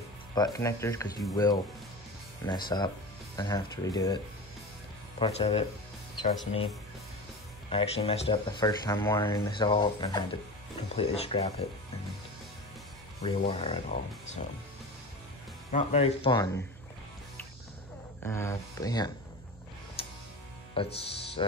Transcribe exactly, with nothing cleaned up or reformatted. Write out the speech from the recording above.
butt connectors, because you will mess up and have to redo it. Parts of it, trust me. I actually messed up the first time wiring this all and had to completely scrap it and rewire it all. So, not very fun. Uh, but yeah, let's uh,